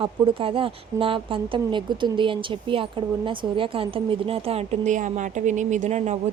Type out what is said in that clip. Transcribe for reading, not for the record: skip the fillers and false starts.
అప్పుడు కదా నా పంతం నెగ్గుతుంది అని చెప్పి అక్కడ ఉన్న సూర్యకాంతం మిథునతో అంటుంది. ఆ మాట విని మిథున నవ్వు.